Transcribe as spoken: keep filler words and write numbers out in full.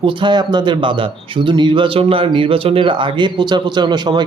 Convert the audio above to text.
কোথায় আপনাদের বাধা? শুধু নির্বাচন আর নির্বাচনের আগে প্রচার প্রচারণার সময়।